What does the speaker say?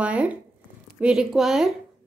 We require